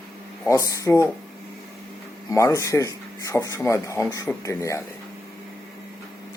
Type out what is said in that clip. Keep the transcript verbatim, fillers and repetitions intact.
অস্ত্র মানুষের সবসময় ধ্বংস টেনে আনে।